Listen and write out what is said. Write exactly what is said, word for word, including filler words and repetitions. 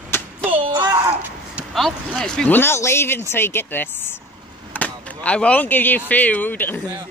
Four. Oh, no, it's been We're not leaving until you get this. I won't give you food.